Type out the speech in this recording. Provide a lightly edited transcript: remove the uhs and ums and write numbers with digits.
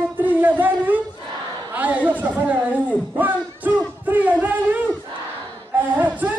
Three and then you. Haya, hiyo tutafanya na ninyi. One, two, three and then you. Ehe.